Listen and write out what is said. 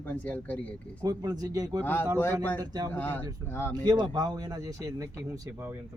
પણ સેલ કરી શકીએ છીએ. કોઈ પણ જગ્યાએ, કોઈ પણ તાલુકાની અંદર ત્યાં મોકલી દેશો? હા. કેવા ભાવ એના જે છે, નક્કી શું છે ભાવ એમ?